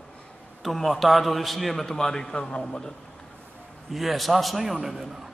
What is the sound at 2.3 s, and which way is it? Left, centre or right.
Speech, left.